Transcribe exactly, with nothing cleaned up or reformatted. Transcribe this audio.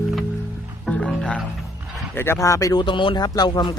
ข้างทาง เดี๋ยวจะพาไปดูตรงนู้นครับ เราทำ